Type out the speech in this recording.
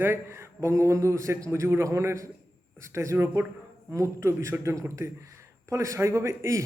যায় বঙ্গবন্ধু শেখ মুজিবুর রহমানের স্ট্যাচুর ওপর মূত্র বিসর্জন করতে। ফলে স্বাভাবিকভাবে এই।